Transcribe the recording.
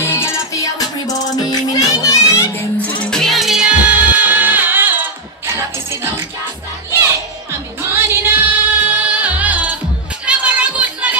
Girl, I feel worry about me, me no worry about them. Pay me up. Girl, I fi sit down, can't stand. Yeah, I'm money now. Never a good.